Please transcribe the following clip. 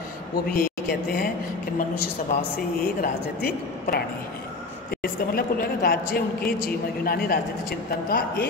वो भी यही कहते हैं कि मनुष्य स्वभाव से एक राजनीतिक प्राणी है। इसका मतलब कुल राज्य उनके जीवन यूनानी राजनीतिक चिंतन का एक।